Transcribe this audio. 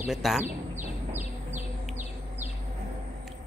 1m8.